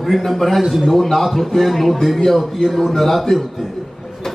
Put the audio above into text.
Number है, जैसे 9 नाथ होते हैं, 9 देवियां होती है, 9 नराते होते हैं।